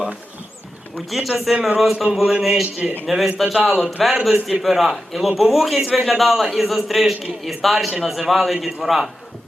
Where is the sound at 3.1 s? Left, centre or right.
Centre.